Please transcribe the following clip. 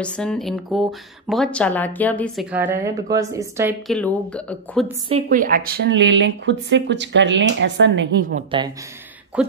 Person इनको बहुत चालाकियां भी सिखा रहा है, because इस टाइप के लोग खुद से कोई एक्शन ले लें, खुद से कुछ कर लें, ऐसा नहीं होता है। खुद।